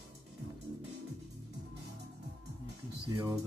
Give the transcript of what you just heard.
You can see all